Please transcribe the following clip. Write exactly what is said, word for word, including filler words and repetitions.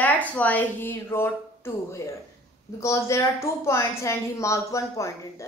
That's why he wrote two here, because there are two points and he marked one point in that.